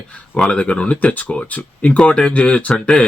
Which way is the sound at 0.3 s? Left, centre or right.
Centre.